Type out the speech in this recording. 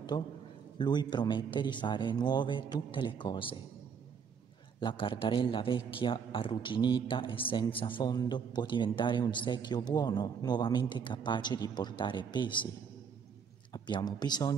Lui promette di fare nuove tutte le cose. La cartarella vecchia, arrugginita e senza fondo può diventare un secchio buono, nuovamente capace di portare pesi. Abbiamo bisogno.